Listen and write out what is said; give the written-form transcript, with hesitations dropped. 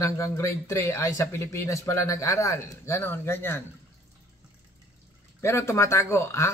Hanggang grade 3 ay sa Pilipinas pala nag-aral. Ganon, ganyan. Pero tumatago, ha?